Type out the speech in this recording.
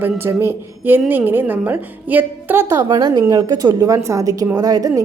പ്രപഞ്ചമേ എന്നിങ്ങനെ നമ്മൾ എത്ര തവണ നിങ്ങൾക്ക് ചൊല്ലുവാൻ സാധിക്കുമോ, അതായത്.